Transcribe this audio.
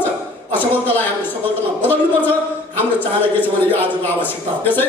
असफलतालाई हामीले सफलतामा बदल्नुपर्छ। हाम्रो चाहना के छ भने यो आजको आवश्यकता हो। त्यसै।